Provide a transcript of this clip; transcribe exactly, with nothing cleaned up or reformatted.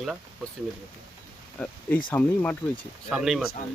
পশ্চিম মেদিনীপুর। আহ, এই সামনেই মাঠ রয়েছে? সামনেই মাঠ।